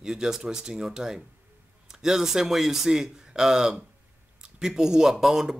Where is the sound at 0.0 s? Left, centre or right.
Centre.